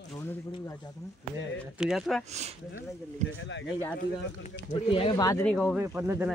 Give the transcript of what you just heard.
तू जाता है? नहीं जाती। बात नहीं कहो 15 दिन।